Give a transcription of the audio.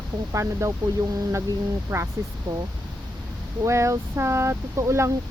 Kung paano daw po yung naging process ko. Well, sa totoo lang.